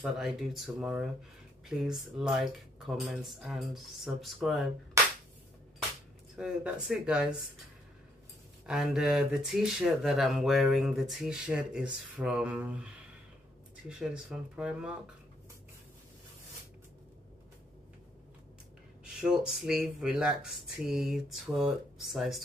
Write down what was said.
That I do tomorrow. Please like, comment and subscribe. So that's it, guys. And the t-shirt that I'm wearing, the t-shirt is from Primark. Short sleeve, relaxed tee, 12, size.